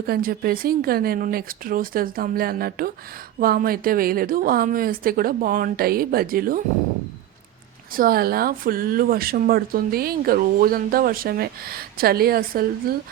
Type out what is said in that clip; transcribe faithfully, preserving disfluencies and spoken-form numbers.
అని చెప్పేసి ఇంకా నేను నెక్స్ట్ రోజు తెద్దాంలే అన్నట్టు వాము అయితే వేయలేదు. వాము వేస్తే కూడా బాగుంటాయి బజ్జీలు. సో అలా ఫుల్ వర్షం పడుతుంది, ఇంకా రోజంతా వర్షమే, చలి అసలు.